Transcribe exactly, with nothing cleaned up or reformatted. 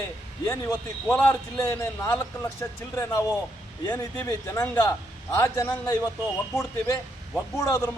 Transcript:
ಏನು ಇವತ್ತು ಈ ಕೋಲಾರ ಜಿಲ್ಲೆಯನ್ನೇ ನಾಲ್ಕು ಲಕ್ಷ ಚಿಲ್ಲರೆ ನಾವು ಏನಿದ್ದೀವಿ ಜನಾಂಗ, ಆ ಜನಾಂಗ ಇವತ್ತು ಒಗ್ಗೂಡ್ತೀವಿ. ಒಗ್ಗೂಡೋದ್ರ.